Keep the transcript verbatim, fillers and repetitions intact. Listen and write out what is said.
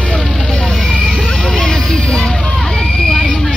Bravo, Titolo.